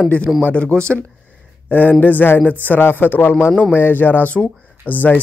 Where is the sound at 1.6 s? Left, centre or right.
Left.